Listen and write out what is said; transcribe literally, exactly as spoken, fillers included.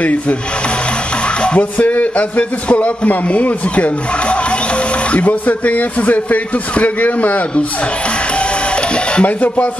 Você às vezes coloca uma música e você tem esses efeitos programados. Mas eu posso